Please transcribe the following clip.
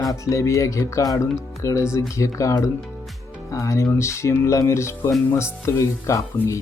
आतल्या बिया घे काढून, कडच घे काढून आणि मग शिमला मिर्च पण मस्तपैकी कापून घ्यायची.